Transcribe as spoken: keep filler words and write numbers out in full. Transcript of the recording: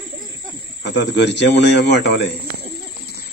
आतां घरचे म्हणून आमी वाटावले.